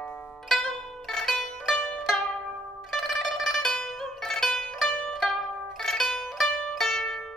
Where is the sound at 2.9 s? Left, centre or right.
Centre.